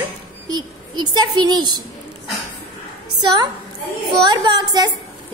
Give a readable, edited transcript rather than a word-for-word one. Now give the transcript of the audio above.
It's a finish. So 4 boxes.